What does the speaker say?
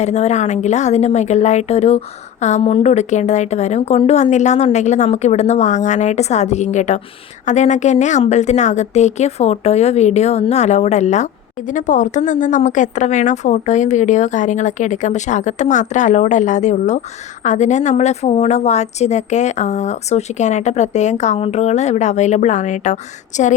വരുന്നവരാണെങ്കിൽ അതിന്റെ മുകളിലായിട്ടൊരു മുണ്ടുടുക്കേണ്ടതായിട്ട് വരും. കൊണ്ടുവന്നില്ല എന്നുണ്ടെങ്കിൽ നമുക്ക് ഇവിടുന്ന് വാങ്ങാനായിട്ട് സാധിക്കും കേട്ടോ. അതേ കണക്ക് തന്നെ അമ്പലത്തിനകത്തേക്ക് ഫോട്ടോയോ വീഡിയോ ഒന്നും അലൗഡല്ല. ഇതിന് പുറത്ത് നിന്ന് നമുക്ക് എത്ര വേണോ ഫോട്ടോയും വീഡിയോ കാര്യങ്ങളൊക്കെ എടുക്കാം. പക്ഷേ അകത്ത് മാത്രമേ അലൗഡ് അല്ലാതെ ഉള്ളൂ. അതിന് നമ്മൾ ഫോണ്, വാച്ച് ഇതൊക്കെ സൂക്ഷിക്കാനായിട്ട് പ്രത്യേകം കൗണ്ടറുകൾ ഇവിടെ അവൈലബിൾ ആണ് കേട്ടോ. ചെറിയ.